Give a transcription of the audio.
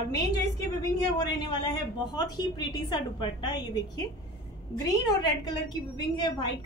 और मेन जो इसकी विविंग है वो रहने वाला है बहुत ही प्रीटी सा दुपट्टा। ये देखिए ग्रीन और रेड कलर की विविंग है, व्हाइट।